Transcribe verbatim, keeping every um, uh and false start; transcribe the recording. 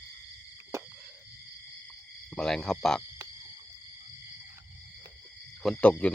แมลงเข้าปาก ฝนตกอยู่